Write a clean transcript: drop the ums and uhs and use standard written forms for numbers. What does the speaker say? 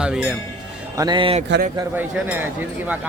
આવી એમ. અને ખરેખર ભાઈ છે ને જિંદગીમાં.